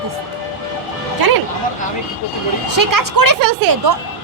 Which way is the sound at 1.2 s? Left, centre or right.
Right.